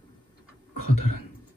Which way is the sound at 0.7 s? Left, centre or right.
Left.